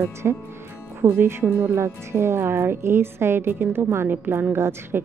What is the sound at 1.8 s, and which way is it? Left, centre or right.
A woman's voice, right.